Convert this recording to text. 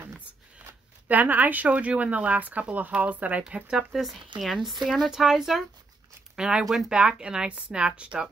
Then I showed you in the last couple of hauls that I picked up this hand sanitizer, and I went back and I snatched up